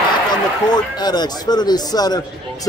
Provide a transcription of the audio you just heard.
Back on the court at Xfinity Center.